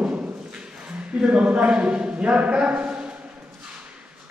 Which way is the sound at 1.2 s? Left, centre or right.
Right.